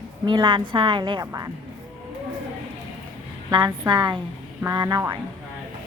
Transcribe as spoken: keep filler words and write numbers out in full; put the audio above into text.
มีหลานชายแล้วบาน หลานชายมาหน่อย